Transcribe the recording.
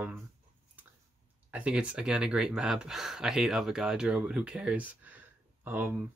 I think it's, again, a great map. I hate Avogadro, but who cares?